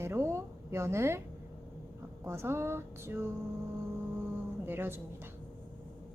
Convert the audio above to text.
면을 바꿔서 쭉 내려줍니다.